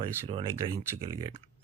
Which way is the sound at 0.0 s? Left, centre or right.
Centre.